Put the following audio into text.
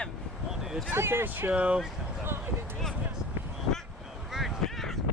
It's the Case Show.